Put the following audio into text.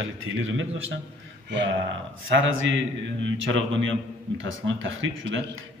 تیلی رو می‌گذاشتن و سر از این چراغدانی هم متاسفانه تخریب شده.